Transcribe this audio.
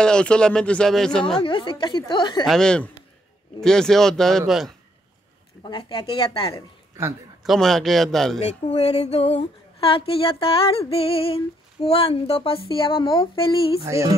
¿O solamente sabe esa? No, yo sé casi todas. A ver, tírese otra, a ver. Póngase aquella tarde. ¿Cómo es aquella tarde? Recuerdo aquella tarde cuando paseábamos felices.